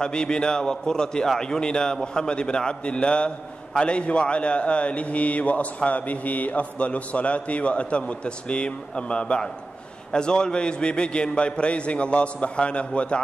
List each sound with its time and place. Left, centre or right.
0.0 s a man's voice: centre